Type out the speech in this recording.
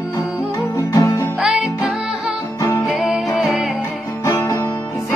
पर कहाँ है।